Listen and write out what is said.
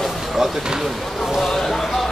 Artık biliyorum.